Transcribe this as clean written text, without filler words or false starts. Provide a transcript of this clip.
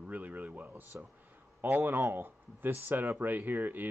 Really, really well. So all in all, this setup right here